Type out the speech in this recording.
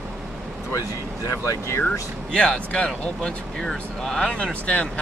What, you have like gears? Yeah, it's got a whole bunch of gears. I don't understand.